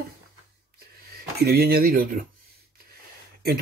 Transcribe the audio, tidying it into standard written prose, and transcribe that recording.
Y le voy a añadir otro.